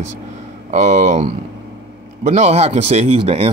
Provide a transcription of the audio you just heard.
But Noah Hopkins said he's the